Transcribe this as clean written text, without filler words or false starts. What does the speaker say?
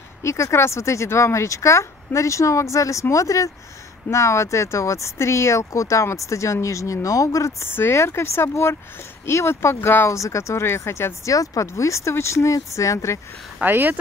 И как раз вот эти два морячка на речном вокзале смотрят на вот эту вот стрелку. Там вот стадион Нижний Новгород, церковь, собор. И вот пакгаузы, которые хотят сделать под выставочные центры. А это